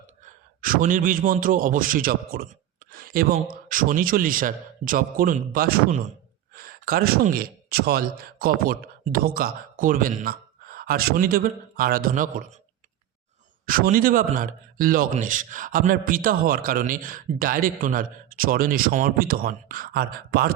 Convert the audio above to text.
শনির বীজ মন্ত্র অবশ্যই জপ করুন এবং শনি চল্লিশার জপ করুন বা শুনুন। কারোর সঙ্গে ছল কপট ধোঁকা করবেন না আর শনিদেবের আরাধনা করুন। শনিদেব আপনার লগ্নেশ, আপনার পিতা হওয়ার কারণে ডাইরেক্ট ওনার চরণে সমর্পিত হন আর।